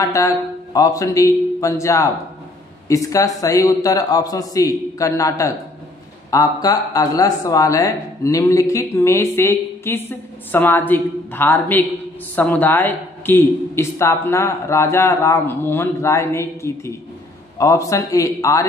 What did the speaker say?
Karnataka, option D Punjab. इसका सही उत्तर option C Karnataka. आपका अगला सवाल है, निम्नलिखित में से किस सामाजिक धार्मिक समुदाय की स्थापना राजा राम मोहन राय ने की थी? Option A Arya.